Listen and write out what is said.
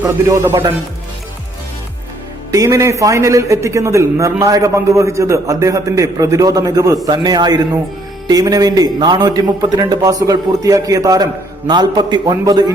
പ്രതിരോധ ഭടൻ. ടീമിനെ ഫൈനലിൽ എത്തിക്കുന്നതിൽ നിർണായക പങ്ക് വഹിച്ചത് അദ്ദേഹത്തിന്റെ പ്രതിരോധ മികവ് തന്നെയായിരുന്നു. ടീമിന് വേണ്ടി 432 പാസുകൾ പൂർത്തിയാക്കിയ താരം 49.